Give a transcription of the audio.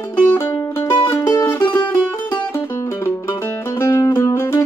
(no speech)